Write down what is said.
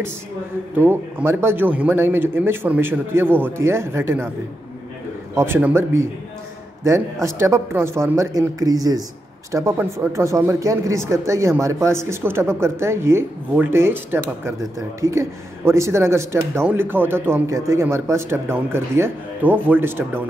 तो हमारे पास जो ह्यूमन आई में जो इमेज फॉर्मेशन होती है वो होती है रेटिना पे, option number B। Then a step up transformer increases। Step up transformer क्या इंक्रीज करता है? ये हमारे पास किसको स्टेप अप करता है? ये voltage step up कर देता है, ठीक है। और इसी तरह अगर स्टेप डाउन लिखा होता तो हम कहते हैं कि हमारे पास स्टेप डाउन कर दिया तो voltage step down.